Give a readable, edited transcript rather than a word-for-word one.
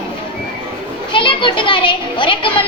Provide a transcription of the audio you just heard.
Hello കൂട്ടുകാരെ, ഒരക്കം.